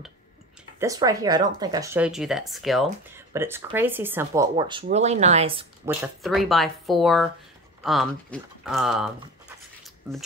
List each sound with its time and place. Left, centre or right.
0.7 s speech: centre
5.9 s speech: centre
9.8 s scissors: centre